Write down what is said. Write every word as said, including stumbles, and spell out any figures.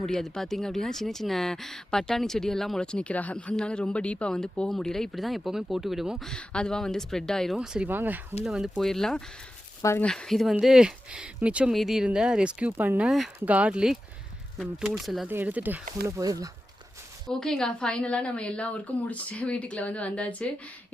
முடியாது. பார்த்தீங்க அப்படின்னா சின்ன சின்ன பட்டாணி செடியெல்லாம் முளைச்சி நிற்கிறாங்க. அதனால ரொம்ப டீப்பாக வந்து போக முடியல. இப்படி தான் எப்போவுமே போட்டு விடுவோம், அதுவாக வந்து ஸ்ப்ரெட் ஆயிரும். சரி வாங்க உள்ளே வந்து போயிடலாம். பாருங்கள், இது வந்து மிச்சம் மீதி இருந்த ரெஸ்கியூ பண்ண கார்லிக். நம்ம டூல்ஸ் எல்லாத்தையும் எடுத்துகிட்டு உள்ளே போயிடலாம். ஓகேங்க, ஃபைனலாக நம்ம எல்லா ஒர்க்கும் முடிச்சுட்டு வீட்டுக்குள்ளே வந்து வந்தாச்சு.